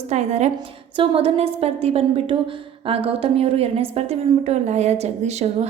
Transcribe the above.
ಇದ್ದಾರೆ. ಸೊ ಮೊದಲನೇ ಸ್ಪರ್ಧಿ ಬಂದುಬಿಟ್ಟು ಗೌತಮಿಯವರು, ಎರಡನೇ ಸ್ಪರ್ಧಿ ಬಂದ್ಬಿಟ್ಟು ಲಾಯರ್ ಜಗದೀಶ್ ಅವರು.